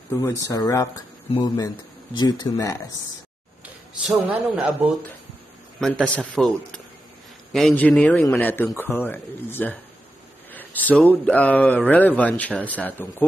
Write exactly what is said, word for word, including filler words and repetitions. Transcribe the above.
Tungod sa rock movement due to mass. So nganong naabot man ta sa fault nga engineering man atong course? So uh, relevant siya sa atong.